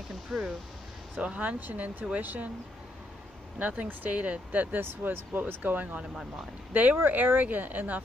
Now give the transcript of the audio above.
Can prove. So a hunch and intuition, nothing stated that this was what was going on in my mind. They were arrogant enough.